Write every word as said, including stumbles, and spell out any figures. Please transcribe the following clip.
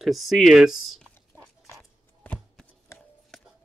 Casillas.